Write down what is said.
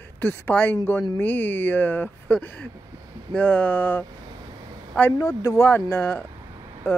To spying on me. I'm not the one.